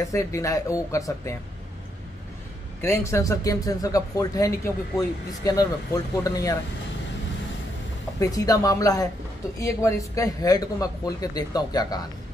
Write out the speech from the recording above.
कैसे डिनाई वो कर सकते हैं। क्रैंक सेंसर, केम सेंसर का फॉल्ट है नहीं, क्योंकि कोई स्कैनर में फॉल्ट कोड नहीं आ रहा है। अब पेचीदा मामला है, तो एक बार इसके हेड को मैं खोल के देखता हूँ क्या कहानी।